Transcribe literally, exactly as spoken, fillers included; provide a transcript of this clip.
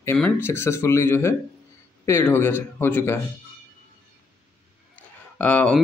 Payment successfully जो है paid हो गया, हो चुका है।